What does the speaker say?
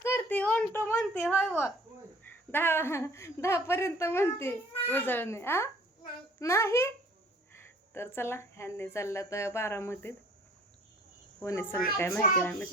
करते 1 2 म्हणते, होय व 10 10 पर्यंत म्हणते उजळणी. आ नाही तर चला, ह्यांनी चाललं तर बारामतीत. कोणी संग काय माहिती नाही.